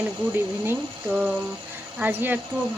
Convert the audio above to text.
Good evening. তো আজকে একটু